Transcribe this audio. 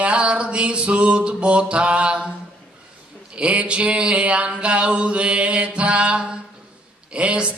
Behar dizut bota, etxean gaude eta ez.